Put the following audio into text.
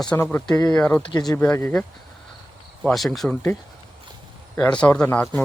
ಹಾಸನ ಪ್ರತಿ 60 KG ಬ್ಯಾಗಿಗೆ washing ಶುಂಠಿ 2400.